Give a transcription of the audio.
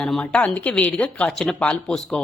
అనమాట. అందుకే వేడిగా కాచిన పాలు పోసుకోవాలి.